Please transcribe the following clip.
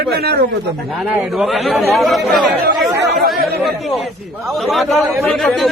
ના રોકો તમે. ના ના, એડવોકેટ.